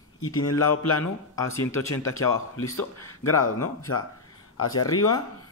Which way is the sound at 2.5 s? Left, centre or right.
Left.